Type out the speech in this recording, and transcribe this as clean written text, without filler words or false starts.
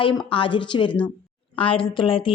ആചരിച്ചു വരുന്നു. 1900.